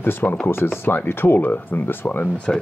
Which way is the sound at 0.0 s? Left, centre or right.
Left.